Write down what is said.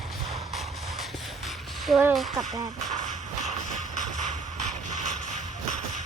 ดูว่าเรากลับได้ปะ